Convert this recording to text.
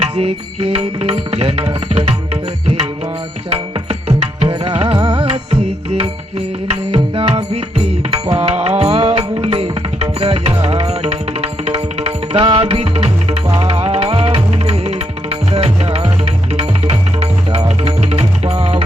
जे केले जनक सुत देवाच्या घरासी जे केले, दाविती पाऊले दयानिधी, दाविती पाऊले दयानिधी, दाविती.